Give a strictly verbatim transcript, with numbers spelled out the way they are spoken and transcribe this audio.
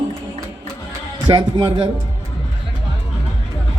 శాంతికుమార్ గారు.